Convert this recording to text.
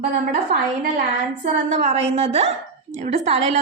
അപ്പം നമ്മുടെ final answer എന്ന് പറയുന്നത്, ഇവിടെ സ്ഥലമില്ല.